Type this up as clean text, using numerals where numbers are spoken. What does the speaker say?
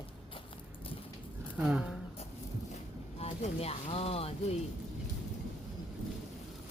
Nzuih mi'aqv, nzuih.